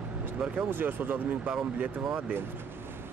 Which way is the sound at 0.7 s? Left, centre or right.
Right.